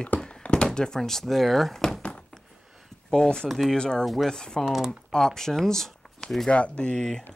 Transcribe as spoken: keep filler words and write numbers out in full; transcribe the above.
The difference there. Both of these are with foam options. So you got the